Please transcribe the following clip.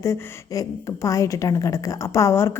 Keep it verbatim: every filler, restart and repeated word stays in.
പായിട്ടിട്ടാണ് കിടക്കുക. അപ്പോൾ അവർക്ക്.